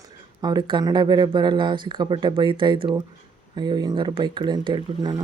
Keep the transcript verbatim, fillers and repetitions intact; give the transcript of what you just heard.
ಅವ್ರಿಗೆ ಕನ್ನಡ ಬೇರೆ ಬರಲ್ಲ, ಸಿಕ್ಕಾಪಟ್ಟೆ ಬೈತಾಯಿದ್ರು. ಅಯ್ಯೋ, ಹೆಂಗಾರು ಬೈಕೊಳ್ಳಿ ಅಂತ ಹೇಳ್ಬಿಟ್ಟು ನಾನು.